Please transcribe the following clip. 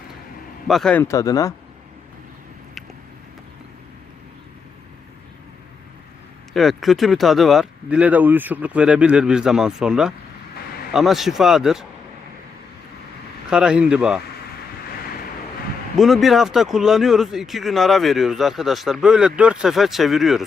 Bakayım tadına. Evet, kötü bir tadı var. Dile de uyuşukluk verebilir bir zaman sonra. Ama şifadır. Kara hindiba. Bunu bir hafta kullanıyoruz. 2 gün ara veriyoruz arkadaşlar. Böyle 4 sefer çeviriyoruz.